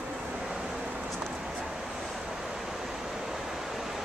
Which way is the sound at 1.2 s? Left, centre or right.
Centre.